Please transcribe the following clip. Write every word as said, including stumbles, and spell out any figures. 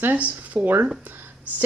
This four,